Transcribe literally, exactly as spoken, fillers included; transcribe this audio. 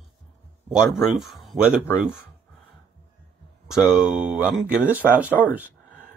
Waterproof, weatherproof. So I'm giving this five stars.